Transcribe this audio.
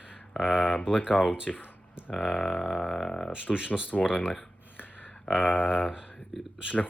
блекаутів, штучно створених, шляхом.